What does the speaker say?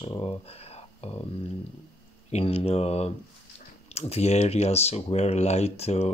in the areas where light